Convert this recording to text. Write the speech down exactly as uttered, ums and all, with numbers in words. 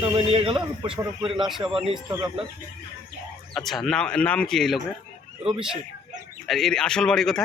নামে নিয়ে গেল, পোস্টমর্টম করে না আসে আবার নিয়ে আসতে হবে আপনার। আচ্ছা, নাম নাম কি এই লোকের? রবি শেখ। আর এর আসল বাড়ি কোথায়?